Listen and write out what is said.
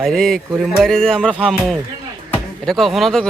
আরে করিম বাইরে যে আমরা ফামু, এটা কখনো তো।